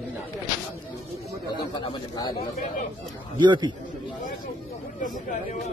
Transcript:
Ba zan faɗa mata kaya da na saya ba. BOP.